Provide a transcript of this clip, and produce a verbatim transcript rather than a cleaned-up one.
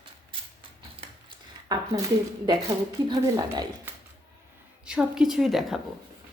আপনাদের দেখাবো কিভাবে লাগাই, সব কিছুই দেখাবো।